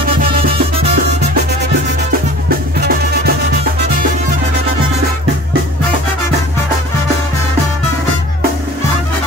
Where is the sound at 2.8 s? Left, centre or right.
Right.